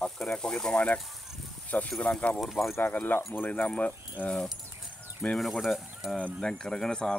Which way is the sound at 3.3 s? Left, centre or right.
Left.